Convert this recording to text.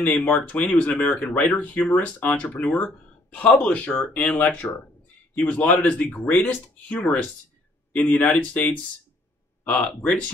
Named Mark Twain. He was an American writer, humorist, entrepreneur, publisher, and lecturer. He was lauded as the greatest humorist in the United States, greatest